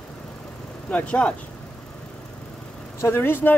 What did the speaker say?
No charge. So there is no